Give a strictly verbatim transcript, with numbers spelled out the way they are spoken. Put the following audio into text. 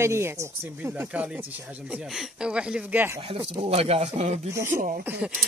اقسم بالله qualité شي حاجة مزيانه. هو حلف كاع. حلفت بالله كاع بدون شعور.